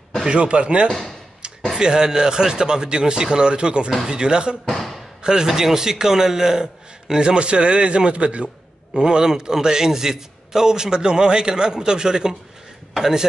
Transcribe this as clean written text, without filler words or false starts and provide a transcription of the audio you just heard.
Peugeot Partner فيها خرج طبعا في ال diagnostic، أنا وريته لكم في الفيديو الآخر، خرج في ال diagnostic كون les amortisseurs لازم يتبدلوا وهم مضيعين الزيت. تو باش نبدلوهم، هو هيكل معاكم، تو باش نوريكم. يعني.